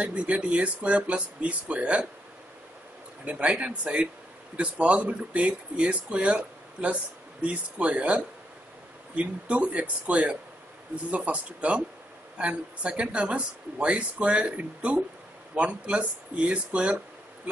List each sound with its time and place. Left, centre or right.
0.0 s speech: right
3.3 s speech: right